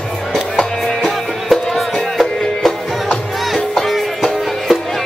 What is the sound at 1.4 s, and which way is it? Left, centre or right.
Music, centre.